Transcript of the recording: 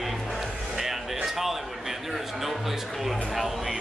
And it's Hollywood, man. There is no place cooler than Halloween.